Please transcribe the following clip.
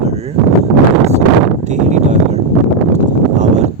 இயேசுவை தேடினார்கள். அவர்.